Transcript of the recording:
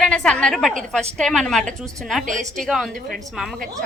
అనేసి అన్నారు, బట్ ఇది ఫస్ట్ టైం అనమాట చూస్తున్నా. టేస్టీగా ఉంది ఫ్రెండ్స్. మా అమ్మకైతే.